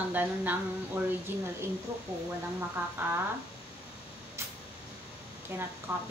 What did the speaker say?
Ganun na ang original intro ko. Walang cannot copy.